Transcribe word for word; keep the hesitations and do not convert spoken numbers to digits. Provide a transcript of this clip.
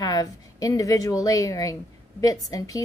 Have individual layering bits and pieces.